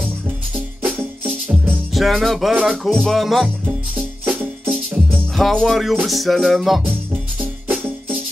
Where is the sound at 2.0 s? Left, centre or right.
Centre.